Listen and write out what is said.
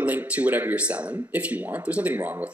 Link to whatever you're selling if you want. There's nothing wrong with